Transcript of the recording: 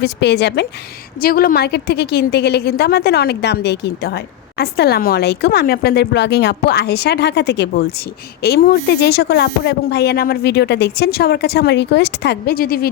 Piece পেয়ে যাবেন, যেগুলো মার্কেট থেকে কিনতে গেলে কিন্তু আমাদের অনেক দাম দিয়ে কিনতে হয়। আসসালামু আলাইকুম, আমি আপনাদের ব্লগিং আপু আয়েশা ঢাকা থেকে বলছি। এই মুহূর্তে যেই সকল আপুরা এবং ভাইয়ারা আমার ভিডিওটা দেখছেন, সবার কাছে আমার রিকোয়েস্ট থাকবে, যদি